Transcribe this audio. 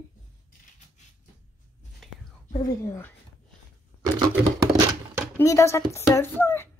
Where we go? Meet us at the third floor.